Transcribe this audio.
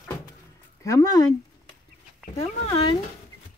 Come on. Come on.